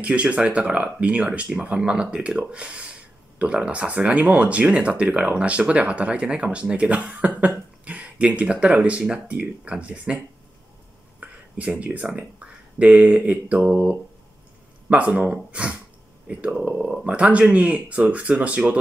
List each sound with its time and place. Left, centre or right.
0.0 s speech: centre